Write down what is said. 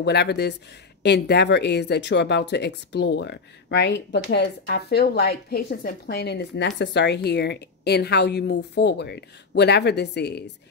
Whatever this endeavor is that you're about to explore, right? Because I feel like patience and planning is necessary here in how you move forward, whatever this is.